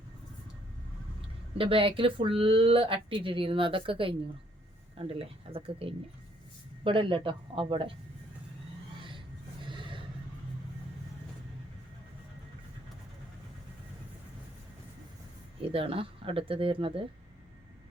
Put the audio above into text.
എന്റെ ബാക്കിൽ ഫുള്ള് അട്ടിയിട്ടിരുന്നു, അതൊക്കെ കഴിഞ്ഞു. കണ്ടില്ലേ, അതൊക്കെ കഴിഞ്ഞു. ഇവിടെ ഇല്ല കേട്ടോ, അവിടെ. ഇതാണ് അടുത്തത് വരുന്നത്.